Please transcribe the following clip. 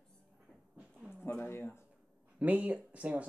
What about you? Me, singer.